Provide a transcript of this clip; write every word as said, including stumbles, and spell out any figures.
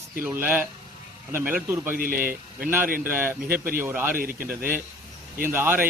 உள்ள அந்த மெலட்டூர் பகுதியிலே வெண்ணாறு என்ற மிகப்பெரிய ஒரு ஆறு இருக்கின்றது. இந்த ஆறை.